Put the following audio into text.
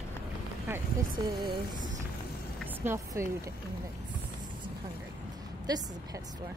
Alright, this is smell food and it's hungry. This is a pet store.